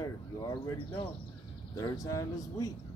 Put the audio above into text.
You already know. Third time this week.